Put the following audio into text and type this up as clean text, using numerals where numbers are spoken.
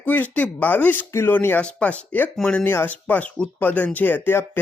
21થી 22 કિલોની આસપાસ, એક મણની આસપાસ ઉત્પાદન છે તે આ.